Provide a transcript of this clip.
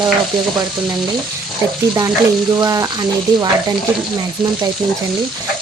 ఉపయోగపడుతుందండి. ప్రతి దాంట్లో ఇంగువ అనేది వాడడానికి మ్యాక్సిమం ప్రయత్నించండి.